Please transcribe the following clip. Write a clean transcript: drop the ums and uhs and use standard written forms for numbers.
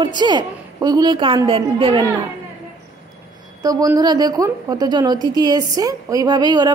করছে, ওইগুলোই কান দেবেন না। তো বন্ধুরা দেখুন কতজন অতিথি এসছে, ওইভাবেই ওরা।